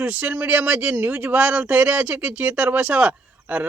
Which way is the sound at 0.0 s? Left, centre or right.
Centre.